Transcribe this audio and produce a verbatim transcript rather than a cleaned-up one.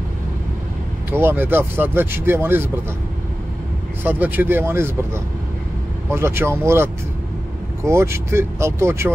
To vam je D A F, sad već idemo nizbrdo. Sad već idemo nizbrdo. Možda ćemo morat kočiti, ali to ćemo.